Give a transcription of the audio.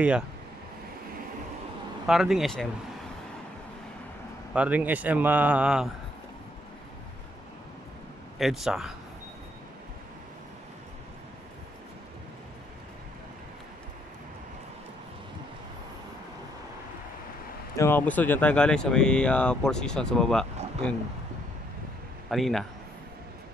Para ding SM. Para ding SM EDSA. Yung mga kabuso, dyan tayo galing sa may Four Seasons sa baba. Yun. Kanina.